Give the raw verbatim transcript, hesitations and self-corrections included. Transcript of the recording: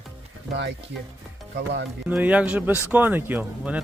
Nike, Columbia. Ну і як же без коників? Вони